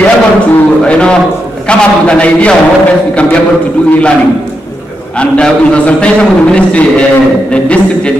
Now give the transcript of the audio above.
Able to come up with an idea of what best we can be able to do e-learning. And in consultation with the ministry, the district.